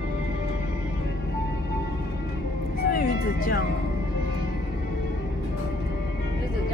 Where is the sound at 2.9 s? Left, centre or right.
Left.